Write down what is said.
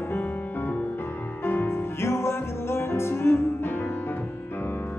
For you I can learn to.